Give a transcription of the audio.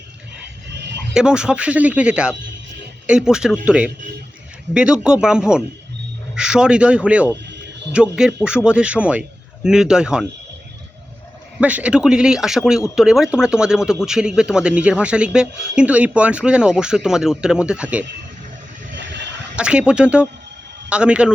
এবং সবশেষে লিখবে যেটা এই প্রশ্নের উত্তরে, বেদজ্ঞ ব্রাহ্মণ সহৃদয় হলেও যজ্ঞের পশুবধের সময় নির্দয় হন। ব্যাস, এটুকু লিখলেই আশা করি উত্তর। এবারে তোমরা তোমাদের মতো গুছিয়ে লিখবে, তোমাদের নিজের ভাষায় লিখবে, কিন্তু এই পয়েন্টসগুলো যেন অবশ্যই তোমাদের উত্তরের মধ্যে থাকে। আজকে এই পর্যন্ত, আগামীকাল।